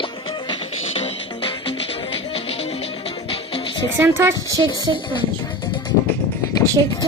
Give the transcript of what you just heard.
80 taş çeksek mi acaba? Çektim.